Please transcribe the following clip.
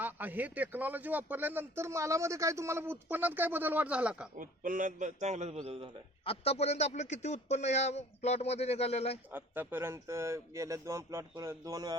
हे टेक्नॉलॉजी वापरल्यानंतर मालामध्ये काय तुम्हाला उत्पन्नात काय बदल वाढ झाला का? उत्पन्नात चांगलाच बदल झालाय. आतापर्यंत आपलं किती उत्पन्न या प्लॉटमध्ये निघालेलं आहे? आतापर्यंत गेल्या दोन प्लॉट दोन वेळा.